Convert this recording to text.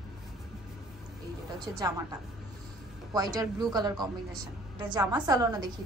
এই যেটা হচ্ছে জামাটা, হোয়াইট আর blue colour combination. এটা জামা, সালোয়ারটা দেখিয়ে।